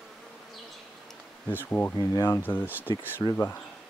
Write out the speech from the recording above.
Just walking down to the Styx River.